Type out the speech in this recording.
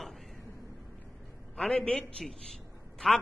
આવે. અને બે જ ચીજ. થાક.